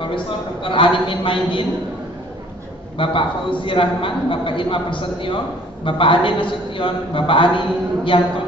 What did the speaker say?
Profesor Dr. Alimin Maidin, Bapak Fauzi Rahman, Bapak Irma Prasetyo, Bapak Ade Nasution, Bapak Ari Yanto.